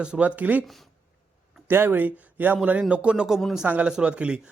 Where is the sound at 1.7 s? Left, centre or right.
Right.